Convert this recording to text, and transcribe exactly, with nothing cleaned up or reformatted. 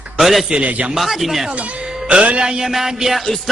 Öyle söyleyeceğim bak dinle. Hadi bakalım. Öğlen yemeğin diye ıslah.